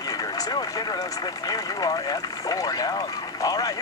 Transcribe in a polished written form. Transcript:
You're 2, and Kendra, another spin for you. You are at 4 now. All right.